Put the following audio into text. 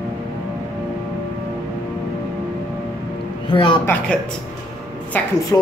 We are back at second floor.